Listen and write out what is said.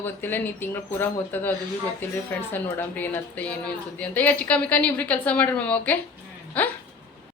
ಗೊತ್ತಿಲ್ಲ, ನೀ ತಿಂಗಳು ಪೂರಾ ಹೋಗ್ತದ ಅದು ಭೀ ಗೊತ್ತಿಲ್ಲ ರೀ ಫ್ರೆಂಡ್ಸ್. ನೋಡಮ್ರಿ ಏನತ್ತ ಏನು ಏನು ಸುದ್ದಿ ಅಂತ. ಈಗ ಚಿಕ್ಕ ಮಿಕ್ಕ ನೀ ಇಬ್ರು ಕೆಲಸ ಮಾಡ್ರಿ ಮ್ಯಾಮ್, ಓಕೆ? ಹಾಂ.